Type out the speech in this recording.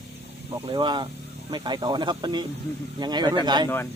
บอกเลยว่าไม่ขายต่อนะครับตอนนี้ ยังไงก็ไม่ขาย จำนวน